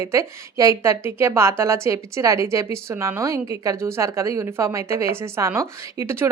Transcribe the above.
అయితే 8:30కే బాతలా చేపిచ్చి రెడీ చేపిస్తున్నాను. ఇంక ఇక్కడ చూసారు కదా, యూనిఫామ్ అయితే వేసేసాను. ఇటు.